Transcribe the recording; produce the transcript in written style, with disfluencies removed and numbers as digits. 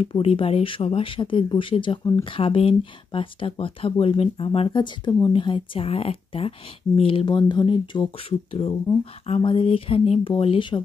পরিবারের সবার সাথে বসে যখন খাবেন, পাঁচটা কথা বলবেন, আমার কাছে তো মনে হয় চা একটা মেলবন্ধনের যোগসূত্র। আমাদের এখানে বলে সব।